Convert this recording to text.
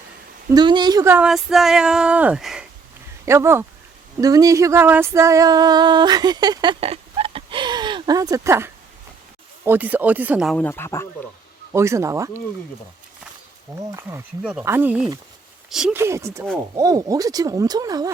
눈이 휴가 왔어요. 여보, 눈이 휴가 왔어요. 아, 좋다. 어디서 나오나 봐봐. 어디서 나와? 여기, 여기 봐라. 와, 참 신기하다. 아니, 신기해 진짜. 어디서 지금 엄청 나와.